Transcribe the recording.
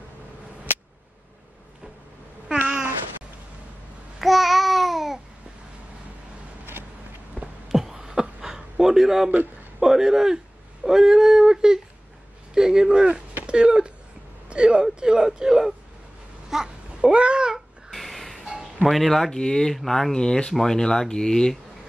Mau dirambet, mau dirai, mau dirai, kingin mah, cilo, cilo, cilo, cilo. Wah. Mau ini lagi, nangis, mau ini lagi.